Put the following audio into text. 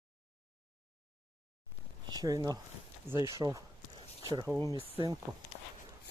Щойно зайшов в чергову місцинку.